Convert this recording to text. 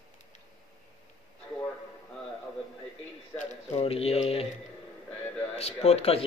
और ये स्पॉट का।